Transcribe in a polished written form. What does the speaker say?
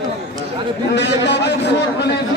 Tabuk fourth.